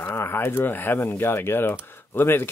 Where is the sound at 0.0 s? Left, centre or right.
Left.